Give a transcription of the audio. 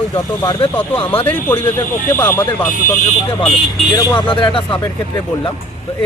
যত বাড়বে তত আমাদেরই পরিবেশের পক্ষে বা আমাদের বাস্তুতন্ত্রের পক্ষে ভালো। যেরকম আপনাদের একটা সাপের ক্ষেত্রে বললাম, তো।